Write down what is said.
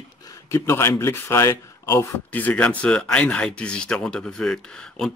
Gibt noch einen Blick frei auf diese ganze Einheit, die sich darunter bewirkt. Und